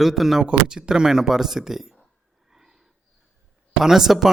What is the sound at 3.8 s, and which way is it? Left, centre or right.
Speech, centre.